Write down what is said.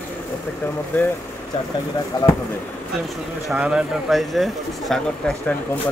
প্রত্যেকটার মধ্যে চারটা করে কালার হবে। শুধু শাহানা এন্টারপ্রাইজে, সাগর টেক্সটাইল কোম্পানি।